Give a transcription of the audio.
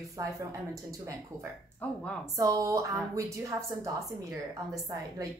Fly from Edmonton to Vancouver. Oh, wow. So we do have some dosimeter on the side, like.